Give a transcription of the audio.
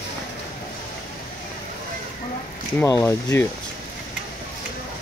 Молодец.